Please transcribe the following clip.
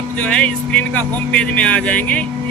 जो है स्क्रीन का होम पेज में आ जाएंगे।